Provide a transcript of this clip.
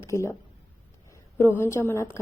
केलं. रोहनच्या मनात.